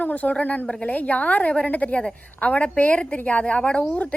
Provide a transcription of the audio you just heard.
உங்களுக்கு சொல்கிறேன் நண்பர்களே, யார் எவருன்னு தெரியாது, அவட பேர் தெரியாது, அவட ஊர்.